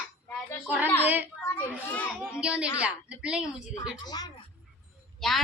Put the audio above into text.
குரங்கு. இங்க வந்து இடியா, இந்த பிள்ளைங்க மூஞ்சி. யானை.